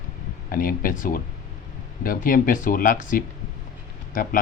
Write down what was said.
อันนี้เป็นสูตร เดิมที่มันเป็นสูตรหลัก10กับหลัก